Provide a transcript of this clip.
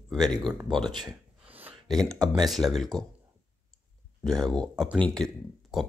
Very good, बहुत अच्छे। लेकिन अब मैं इस लेवल को जो है वो अपनी कॉपी।